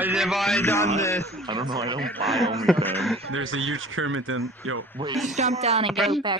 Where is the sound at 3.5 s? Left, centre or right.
Right.